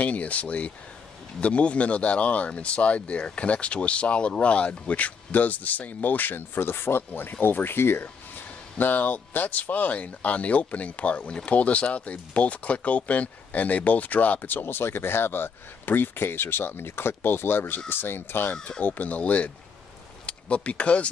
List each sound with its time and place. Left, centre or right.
0.0 s speech: left
8.7 s speech: left
18.5 s speech: left